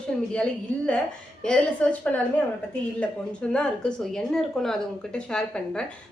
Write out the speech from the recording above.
மீடியாவில் இல்லை, எதில் சர்ச் பண்ணாலுமே அவரை பற்றி இல்லை, கொஞ்சம் தான் இருக்குது. ஸோ என்ன இருக்கும் நான் அதை உங்ககிட்ட ஷேர் பண்ணுறேன்.